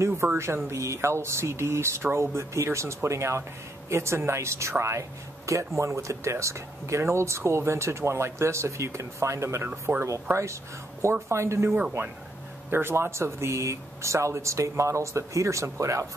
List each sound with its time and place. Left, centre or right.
0.0 s speech: right
9.9 s speech: right
10.3 s speech: right